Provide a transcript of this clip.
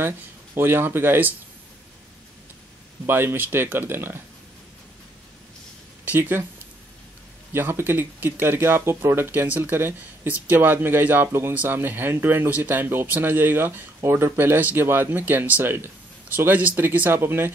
है और यहाँ पे guys by mistake कर देना है, ठीक है। यहाँ पे क्लिक करके आपको प्रोडक्ट कैंसिल करें। इसके बाद में गाइज आप लोगों के सामने hand to hand उसी टाइम पे ऑप्शन आ जाएगा, ऑर्डर प्लेस के बाद में cancelled. So guys इस तरीके से आप अपने।